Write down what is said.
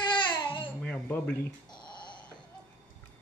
We are bubbly.